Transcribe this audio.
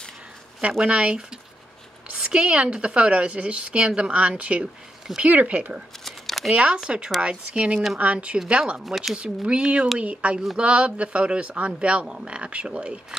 That when I scanned the photos, I scanned them onto computer paper. But I also tried scanning them onto vellum, which is really, I love the photos on vellum, actually.